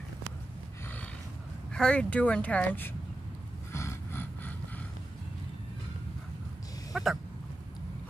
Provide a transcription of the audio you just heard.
How are you doing, Terrence? What the?